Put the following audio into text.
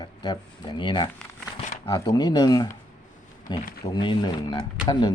แจ๊บอย่างนี้นะ ตรงนี้หนึ่ง นี่ตรงนี้หนึ่งนะถ้าหนึ่ง